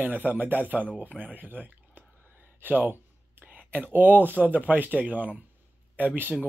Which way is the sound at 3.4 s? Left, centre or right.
Right.